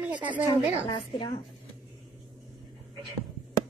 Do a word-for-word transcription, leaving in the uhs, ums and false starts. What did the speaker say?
Get that little bit off. Last bit off.